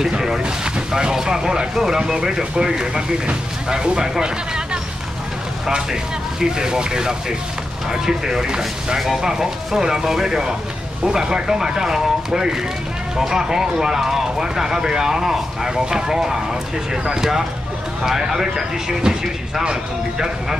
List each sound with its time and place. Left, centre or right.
0.0 s boat: centre
0.4 s boat: right
1.1 s speech: centre
6.4 s speech: centre